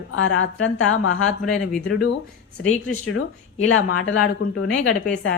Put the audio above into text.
ఆ రాత్రంతా మహాత్ముడైన విదురుడు, శ్రీకృష్ణుడు ఇలా మాటలాడుకుంటూనే గడిపేశారు.